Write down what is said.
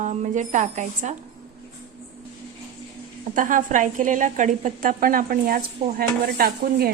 म्हणजे टाकायचा. आता हा फ्राय केलेला कढीपत्ता पण आपण याच पोह्यांवर टाकून घेणार.